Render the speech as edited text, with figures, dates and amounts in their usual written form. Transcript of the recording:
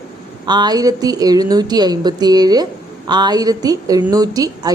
1757, 1800.